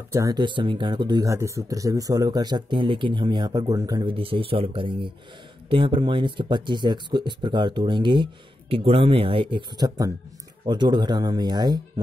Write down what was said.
चाहें तो इस समीकरण को द्विघाती सूत्र से भी सॉल्व कर सकते हैं, लेकिन हम यहाँ पर गुणनखंड विधि से ही सॉल्व करेंगे। तो यहाँ पर माइनस के 25x को इस प्रकार तोड़ेंगे कि गुणा में आए 156 और जोड़ घटाना में आए।